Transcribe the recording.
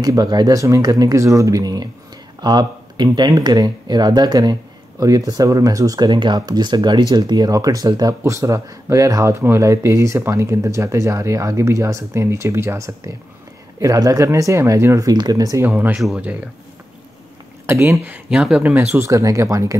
की बाकायदा स्विमिंग करने की ज़रूरत भी नहीं है। आप इंटेंड करें, इरादा करें और ये तसव्वुर महसूस करें कि आप जिस तरह गाड़ी चलती है, रॉकेट चलता है, आप उस तरह बगैर हाथ मुँह हिलाए तेज़ी से पानी के अंदर जाते जा रहे हैं, आगे भी जा सकते हैं, नीचे भी जा सकते हैं। इरादा करने से, इमेजिन और फील करने से ये होना शुरू हो जाएगा। अगेन यहाँ पे आपने महसूस करना है कि पानी के